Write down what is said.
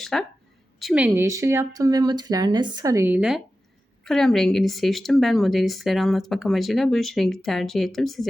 Çimenli yeşil yaptım ve motiflerine sarı ile krem rengini seçtim. Ben modeli sizlere anlatmak amacıyla bu üç rengi tercih ettim. Siz